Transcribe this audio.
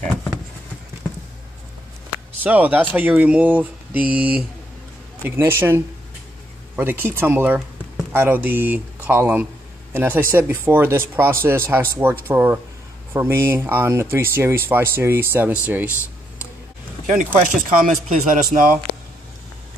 Okay. So that's how you remove the ignition or the key tumbler out of the column. And as I said before, this process has worked for me on the 3 Series, 5 Series, 7 Series. If you have any questions, comments, please let us know.